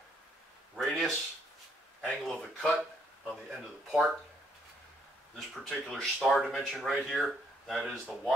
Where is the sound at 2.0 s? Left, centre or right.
Centre.